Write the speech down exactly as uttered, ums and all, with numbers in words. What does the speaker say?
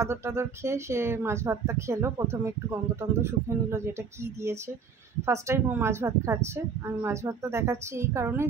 আদর টাদর খেয়ে সে মাছ ভাতটা খেলো। প্রথমে একটু গন্ধ টন্ধ শুকে নিল যে এটা কী দিয়েছে। ফার্স্ট টাইম ও মাছ ভাত খাচ্ছে। আমি মাছ ভাতটা দেখাচ্ছি এই কারণে।